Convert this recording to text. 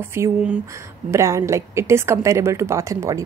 Perfume brand, like it is comparable to Bath and Body.